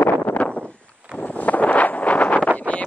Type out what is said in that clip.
Ini.